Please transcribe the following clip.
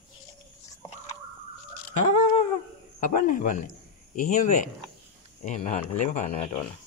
ආ හපන්නේ හපන්නේ. එහෙම බෑ. එහෙම අහන්න ලෙව කන්න ඔයාට ඕන.